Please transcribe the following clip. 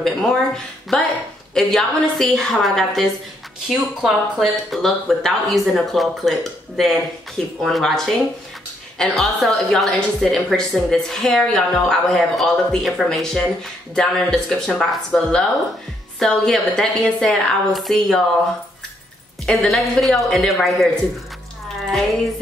Bit more. But if y'all want to see how I got this cute claw clip look without using a claw clip, then keep on watching. And also, if y'all are interested in purchasing this hair, y'all know I will have all of the information down in the description box below. So yeah, with that being said, I will see y'all in the next video and then right here too. Guys,